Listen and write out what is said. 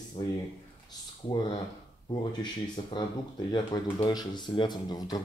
Свои скоро портящиеся продукты. Я пойду дальше заселяться в другой.